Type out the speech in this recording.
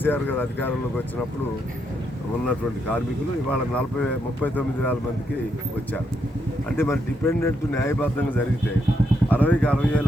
కేసీఆర్ గారు అధికారంలోకి వచ్చినప్పుడు ఉన్నటువంటి కార్మికులు ఇవాళ 39,000 మందికి వచ్చారు. అంటే మరి డిపెండెంట్ న్యాయబద్ధంగా జరిగితే 60కి 60,000.